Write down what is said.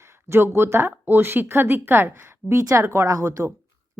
যোগ্যতা ও শিক্ষাদীক্ষার বিচার করা হতো।